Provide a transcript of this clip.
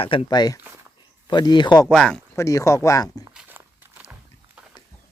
กันไป พอดีคอกว่าง พอดีคอกว่าง